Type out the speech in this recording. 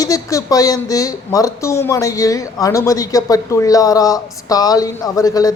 கைதுக்கு பயந்து மருத்துவமனையில் அனுமதிக்கப்பட்டுள்ளாரா ஸ்டாலின் அவர்களது?